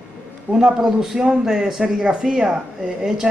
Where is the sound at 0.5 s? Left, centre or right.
Centre.